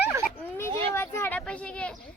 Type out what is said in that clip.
मी जेव्हा झाडापाशी.